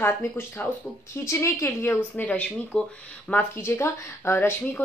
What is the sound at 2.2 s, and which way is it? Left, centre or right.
Speech, left.